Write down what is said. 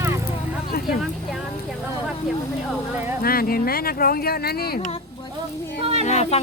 มีเสียงมีเสียงมีเสียงเราเพราะว่าเสียงมันไม่ได้ออกแล้ว น่าเห็นไหมนักร้องเยอะนะนี่ ฟัง